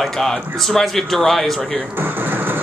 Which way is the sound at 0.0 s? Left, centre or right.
Centre.